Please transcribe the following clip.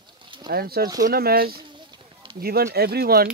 And Sir Sonam has given everyone.